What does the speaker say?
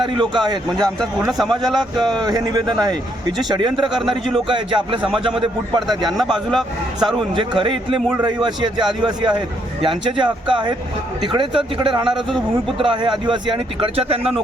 लोक आहेत, म्हणजे आमच्या पूर्ण समाजाला हे निवेदन आहे की जे षडयंत्र करणारी जी लोक आहेत, जे आपल्या समाजामध्ये फूट पाडतात, यांना बाजूला सारून जे खरे इथले मूळ रहिवासी आहेत, जे आदिवासी आहेत, यांचे जे हक्क आहेत, तिकडेच तिकडे राहणारा जो भूमिपुत्र आहे आदिवासी आणि तिकडच्या त्यांना.